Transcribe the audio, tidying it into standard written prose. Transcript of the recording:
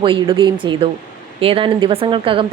പോയി ഇടുകയും ചെയ്തു. ഏതാനും ദിവസങ്ങൾക്കകം.